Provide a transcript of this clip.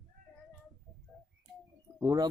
ওরা।